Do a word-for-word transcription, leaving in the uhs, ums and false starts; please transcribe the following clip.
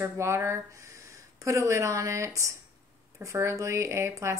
Water, put a lid on it, preferably a plastic.